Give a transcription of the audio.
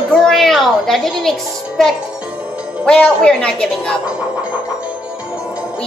Ground. I didn't expect... Well, we are not giving up. We